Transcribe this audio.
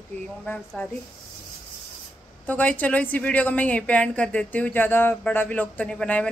की हूँ मैं सारी। तो गाइस चलो इसी वीडियो को मैं यहीं पे एंड कर देती हूँ, ज़्यादा बड़ा व्लॉग तो नहीं बनाया मैंने।